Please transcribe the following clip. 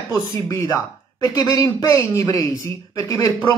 Possibilità, perché per impegni presi, perché per